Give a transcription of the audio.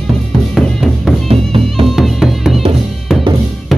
(no speech)